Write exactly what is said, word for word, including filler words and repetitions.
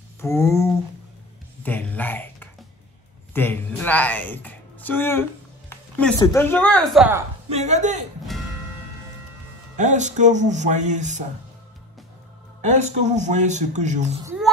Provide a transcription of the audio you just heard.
Pour des likes. Des likes. Sérieux? Mais c'est dangereux ça. Mais regardez. Est-ce que vous voyez ça? Est-ce que vous voyez ce que je vois?